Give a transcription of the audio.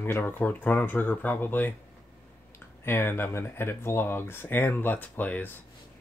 I'm gonna record Chrono Trigger probably, and I'm gonna edit vlogs and Let's Plays.